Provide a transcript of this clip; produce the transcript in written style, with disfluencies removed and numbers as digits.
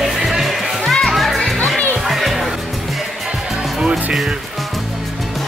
Food's here.